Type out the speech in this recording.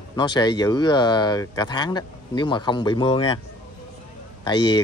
Nó sẽ giữ cả tháng đó, nếu mà không bị mưa nha. Tại vì.